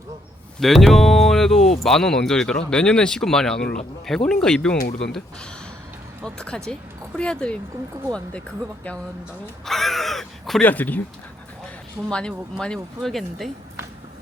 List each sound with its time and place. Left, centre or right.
0.6 s speech: centre
9.6 s speech: centre
10.6 s speech: left
12.1 s speech: centre